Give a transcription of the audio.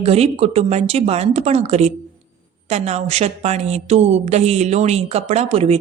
गरीब कुटुंबांची बाळंतपणं करीत. त्यांना औषध पाणी, तूप, दही, लोणी, कपडा पुरवीत.